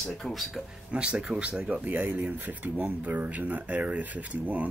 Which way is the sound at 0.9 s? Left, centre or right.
Centre.